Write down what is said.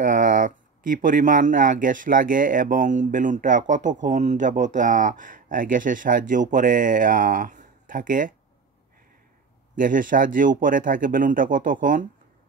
কি পরিমাণ গ্যাস লাগে এবং বেলুনটা কতক্ষণ যাবত গ্যাসের সাহায্যে উপরে থাকে, গ্যাসের সাহায্যে উপরে থাকে বেলুনটা কতক্ষণ।